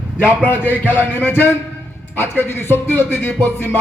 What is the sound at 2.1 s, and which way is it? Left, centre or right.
Music, left.